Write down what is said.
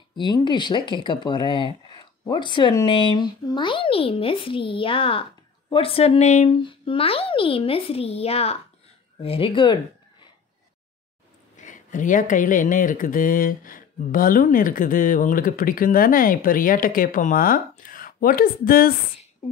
இங்கிலீஷில் கேட்க போகிறேன். What's your name? My name is Riya. What's your name? My name is Riya. Very good. Riya கையில் என்ன இருக்குது? பலூன் இருக்குது. உங்களுக்கு பிடிக்கும் தானே? இப்போ ரியாட்ட கேட்போமா? What is this?